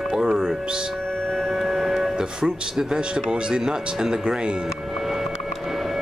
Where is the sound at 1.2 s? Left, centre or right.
Centre.